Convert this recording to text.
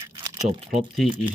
จบครบที่ EP